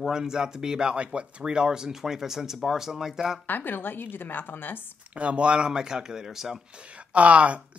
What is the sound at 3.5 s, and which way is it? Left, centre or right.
A woman's voice, left.